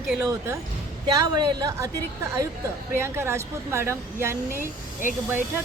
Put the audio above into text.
केलं होतं. त्यावेळेला अतिरिक्त आयुक्त प्रियांका राजपूत मॅडम यांनी एक बैठक.